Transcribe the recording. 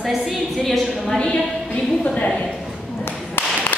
Анастасия, Терешина Мария, Рябуха Дарья.